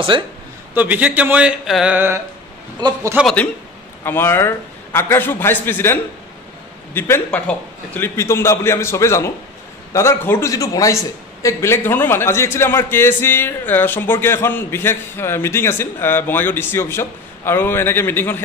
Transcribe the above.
আছে। তো বিশেষকৈ মই অলপ কথা পাতিম আমাৰ আক্ৰাছু ভাইচ প্ৰেচিডেণ্ট দীপেন পাঠক, একচুৱেলি প্ৰীতম দা বুলি আমি চবেই জানো। দাদাৰ ঘৰটো যিটো বনাইছে এক বেলেগ ধৰণৰ, মানে আজি একচুৱেলি আমাৰ KACৰ সম্পৰ্কীয় এখন বিশেষ মিটিং আছিল বঙাইগাঁও DC অফিচত, আৰু এনেকৈ মিটিংখন।